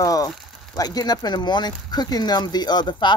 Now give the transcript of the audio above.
Like getting up in the morning, cooking them the 5